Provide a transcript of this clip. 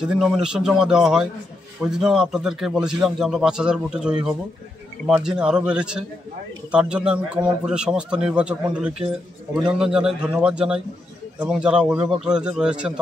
যেদিন নমিনেশন জমা দেওয়া হয় ওই দিনও আপনাদেরকে বলেছিলাম যে আমরা 5000 ভোটে জয়ী হব। মার্জিন আরও বেড়েছে। তার জন্য আমি কমলপুরের সমস্ত নির্বাচক মণ্ডলীকে অভিনন্দন জানাই, ধন্যবাদ জানাই এবং যারা অভিভাবক রয়েছেন।